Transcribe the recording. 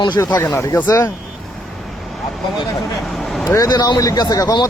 মানুষের থাকে না, ঠিক আছে? এই দিন আওয়ামী লীগ গেছে ক্ষমতা।